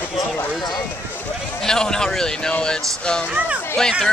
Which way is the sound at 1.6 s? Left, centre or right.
Centre.